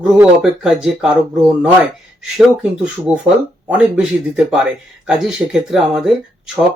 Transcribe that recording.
গ্রহ অপেক্ষা যে কারক গ্রহ নয় সেও কিন্তু শুভ ফল অনেক বেশি দিতে পারে। কাজেই সেক্ষেত্রে আমাদের ছক